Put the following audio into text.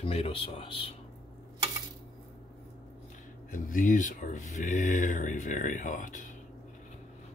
Tomato sauce. And these are very, very hot.